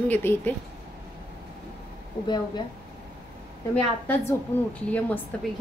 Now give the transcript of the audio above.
घेते इथे उभ्या उभ्या. तर मी आत्ताच झोपून उठली आहे मस्तपैकी.